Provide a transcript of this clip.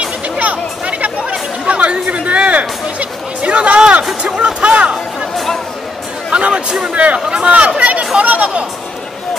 쭉쭉 펴. 다리 잡고 허리 쭉쭉 펴. 이것만 이기면 돼. 일어나. 그렇지, 올라타. 하나만 치면 돼. 하나만. 트라이앵글 걸어 너도.